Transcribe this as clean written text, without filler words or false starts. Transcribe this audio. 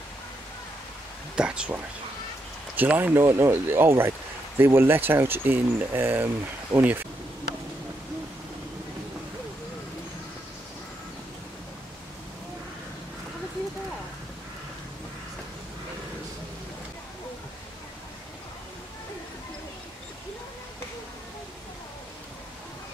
That's right. July? No, no. All right. They were let out in only a